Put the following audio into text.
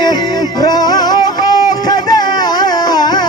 را.